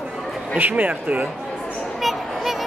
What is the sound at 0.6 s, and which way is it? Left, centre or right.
Speech, right.